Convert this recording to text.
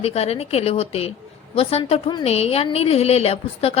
अधिकाऱ्याने केले होते. वसंत ठुमने यांनी लिहिलेल्या पुस्तकात.